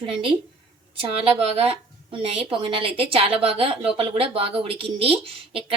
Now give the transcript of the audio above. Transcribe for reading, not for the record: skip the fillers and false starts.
చూడండి, చాలా బాగా ఉన్నాయి పొంగనాలు అయితే. చాలా బాగా లోపల కూడా బాగా ఉడికింది. ఎక్కడ.